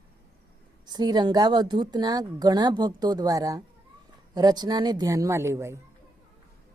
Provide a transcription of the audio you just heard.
શ્રી રંગાવધૂતના ઘણા ભક્તો દ્વારા રચનાને ધ્યાનમાં લેવાઈ.